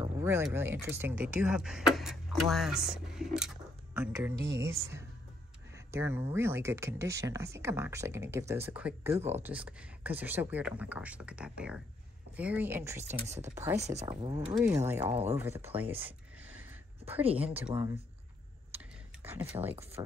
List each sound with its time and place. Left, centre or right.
0.0 s speech: centre
13.7 s speech: right; by 16.0 s centre
16.1 s a sound: centre
17.4 s speech: centre
17.7 s speech: centre
19.2 s speech: centre